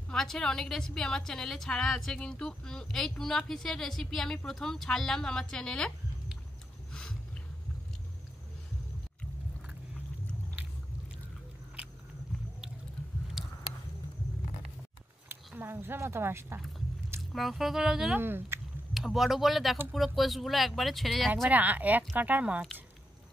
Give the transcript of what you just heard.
মাছের অনেক রেসিপি আমার চ্যানেলে ছাড়া আছে, কিন্তু এই টুনা ফিশের রেসিপি আমি প্রথম ছাড়লাম আমার চ্যানেলে। মাংসের মতো মাছটা, মাংস মতো লাগছে না? বড় বলে দেখো পুরো কোষগুলো একবারে ছেড়ে যাচ্ছে, একবারে এক কাঁটার মাছ।